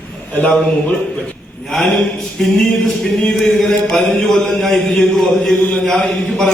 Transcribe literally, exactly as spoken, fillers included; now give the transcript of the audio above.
എല്ലാവരുടെ മുമ്പ് വെക്കും. ഞാനും സ്പിൻ ചെയ്ത് സ്പിൻ ചെയ്ത് ഇങ്ങനെ പതിനഞ്ച് കൊല്ലം ഞാൻ ഇത് ചെയ്തു, അത് ചെയ്തു എന്ന് ഞാൻ എനിക്ക് പറയാൻ.